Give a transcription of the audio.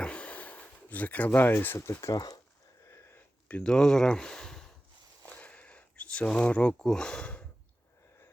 Закрадається така підозра, що цього року.